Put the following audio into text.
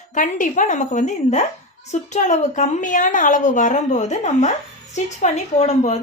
கண்டிப்பாக நமக்கு வந்து இந்த சுற்றளவு கம்மியான அளவு வரும்போது நம்ம ஸ்டிச் பண்ணி போடும்போது.